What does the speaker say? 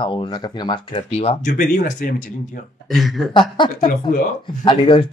O una cocina más creativa. Yo pedí una estrella Michelin, tío. Te lo juro. Han ido.